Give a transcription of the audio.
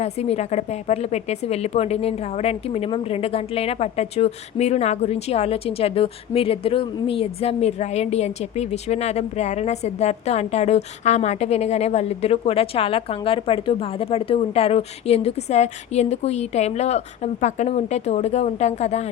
రాసి మీరు అక్కడ పేపర్లు పెట్టేసి వెళ్ళిపోండి. నేను రావడానికి మినిమం 2 గంటలైనా పట్టచ్చు. మీరు నా గురించి ఆలోచించద్దు. మీరిద్దరూ మీ ఎగ్జామ్ మీరు రాయండి అని చెప్పి విశ్వనాథం ప్రేరణ సిద్ధార్థ అంటాడు. ఆ మాట వినగానే వాళ్ళిద్దరూ కూడా చాలా కంగారు పడుతూ బాధపడుతూ ఉంటారు. ఎందుకు సార్, ఎందుకు ఈ టైంలో పక్కన ఉంటే తోడుగా ఉంటాం కదా.